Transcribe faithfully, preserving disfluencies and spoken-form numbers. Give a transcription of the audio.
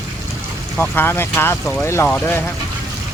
พ่อค้าแม่ค้าสวยหล่อด้วยครับ